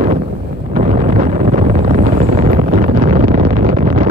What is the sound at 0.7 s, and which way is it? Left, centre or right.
Vehicle, right.